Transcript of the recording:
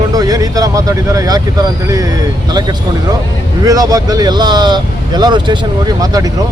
ಏನು ಈ ಥರ ಮಾತಾಡಿದ್ದಾರೆ, ಯಾಕೆ ಈ ಥರ ಅಂತೇಳಿ ತಲೆ ಕೆಡಿಸ್ಕೊಂಡಿದ್ರು. ವಿವಿಧ ಭಾಗದಲ್ಲಿ ಎಲ್ಲರೂ ಸ್ಟೇಷನ್ಗೆ ಹೋಗಿ ಮಾತಾಡಿದ್ರು.